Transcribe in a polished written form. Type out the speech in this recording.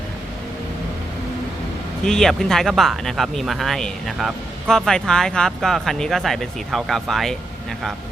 ที่เหยียบขึ้นท้ายกระบะนะครับมีมาให้นะครับครอบไฟท้ายครับก็คันนี้ก็ใส่เป็นสีเทากาไฟนะครับ